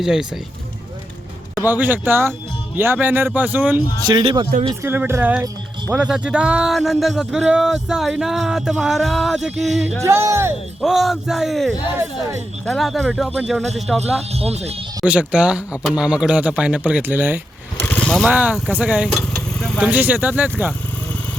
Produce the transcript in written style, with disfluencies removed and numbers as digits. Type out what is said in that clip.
जय साई. बघू शकता, या बॅनर पासून शिर्डी फक्त 20 किलोमीटर आहे. बोला सच्चिदानंद सद्गुरू साईनाथ महाराज की जय. ओम साई. चला, आता भेटू आपण जेवणाच्या स्टॉपला. ओम साई. बघू शकता, आपण मामाकडून आता पायनॅपल घेतलेलं आहे. मामा, कसं काय? तुमच्या शेतातलेच का?